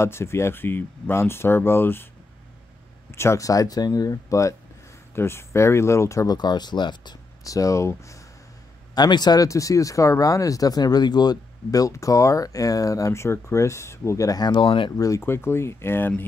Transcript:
If he actually runs turbos, Chuck Seitsinger, but there's very little turbo cars left. So I'm excited to see this car run. It's definitely a really good built car, and I'm sure Chris will get a handle on it really quickly, and